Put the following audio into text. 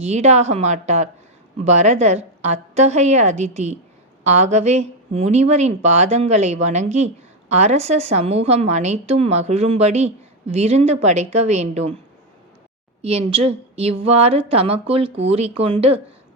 ஈடாக மாட்டார். பரதர் அத்தகைய அதிதி. ஆகவே முனிவரின் பாதங்களை வணங்கி அரச சமூகம் அனைத்தும் மகிழும்படி விருந்து படைக்க வேண்டும் என்று இவ்வாறு தமக்குள் கூறிக்கொண்டு.